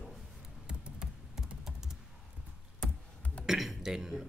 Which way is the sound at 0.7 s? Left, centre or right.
Centre.